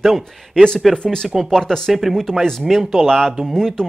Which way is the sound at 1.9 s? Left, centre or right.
Centre.